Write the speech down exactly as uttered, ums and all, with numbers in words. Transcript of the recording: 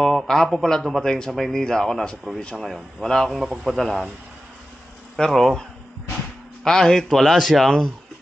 Kahapon pala dumating sa Maynila, ako nasa probinsya ngayon. Wala akong mapagpadalhan. Pero kahit wala siyang